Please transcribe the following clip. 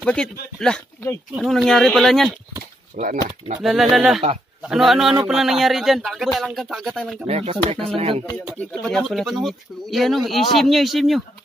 Bakit? Lah, ano nangyari pala niyan? Wala na. La, la, la, la. Ano pala nangyari dyan? Boss? Mekas, mekas na yan. Kaya pala isim nyo, isim nyo.